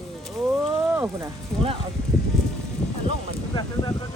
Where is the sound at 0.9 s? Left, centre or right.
Centre.